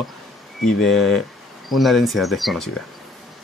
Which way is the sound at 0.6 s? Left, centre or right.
Centre.